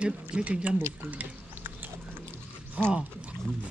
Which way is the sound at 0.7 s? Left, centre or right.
Right.